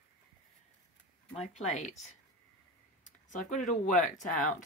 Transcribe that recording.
My plate. So I've got it all worked out.